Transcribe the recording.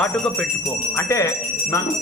కాటుక పెట్టుకో అంటే.